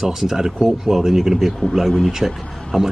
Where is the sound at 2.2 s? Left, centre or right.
Right.